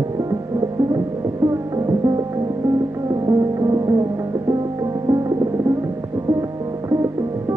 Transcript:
(no speech)